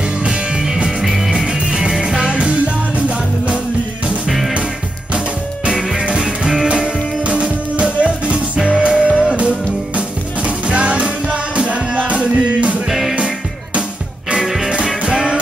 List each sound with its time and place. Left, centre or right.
0.2 s music: centre; by 3.5 s right
6.0 s music: right
14.4 s music: centre